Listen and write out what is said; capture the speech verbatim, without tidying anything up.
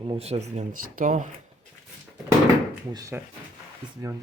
Muszę zdjąć to. Muszę zdjąć.